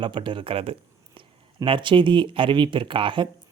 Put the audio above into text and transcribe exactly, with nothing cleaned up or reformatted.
சொல்லப்பட்டிருக்கிறது. நற்செய்தி அறிவிப்பிற்காக.